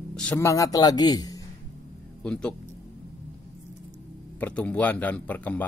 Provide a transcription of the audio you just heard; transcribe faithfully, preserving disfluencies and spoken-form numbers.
Semangat lagi untuk pertumbuhan dan perkembangan.